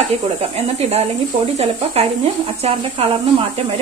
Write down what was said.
ആക്കി കൊടുക്കാം. എന്നിട്ട് ഇടാം, അല്ലെങ്കിൽ പൊടി ചിലപ്പോൾ കരിഞ്ഞ് അച്ചാറിന്റെ കളറിന് മാറ്റം വരും.